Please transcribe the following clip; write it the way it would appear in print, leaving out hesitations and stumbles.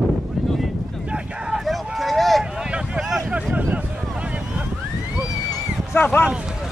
Get up, Katie! Savan!